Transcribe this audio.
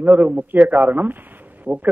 இன்னொரு முக்கிய காரணம்.